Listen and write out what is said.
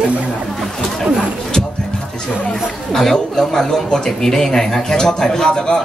ชอบถ่ายภาพเฉยๆอ่ะแล้วมาร่วมโปรเจกต์นี้ได้ยังไงฮะแค่ชอบถ่ายภาพแล้วก็